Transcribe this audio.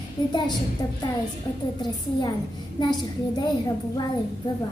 Не те, щоб топтались отут росіяни, наших людей грабували й вбивали.